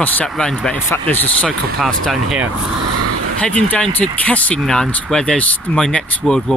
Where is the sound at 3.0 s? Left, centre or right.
Right.